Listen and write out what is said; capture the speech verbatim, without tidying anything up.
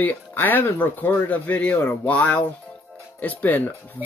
I haven't recorded a video in a while. It's been